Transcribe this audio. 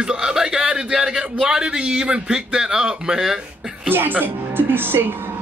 He's like, oh my God, it's gotta get. Why did he even pick that up, man? Jackson, to be safe.